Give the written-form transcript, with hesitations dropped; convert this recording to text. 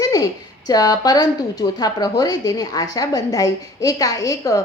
ને. પરંતુ ચોથા પ્રહોરે તેને આશા બંધાઈ. એકાએક.